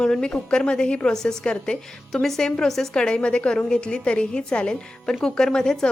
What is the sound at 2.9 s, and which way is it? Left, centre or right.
A woman's voice, centre.